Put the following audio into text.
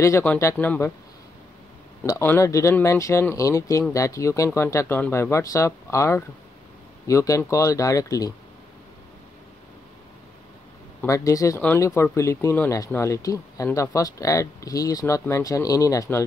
There is a contact number. The owner didn't mention anything that you can contact on by WhatsApp or you can call directly. But this is only for Filipino nationality, and the first ad he is not mentioned any nationality.